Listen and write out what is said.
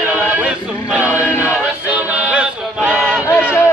Wesoma.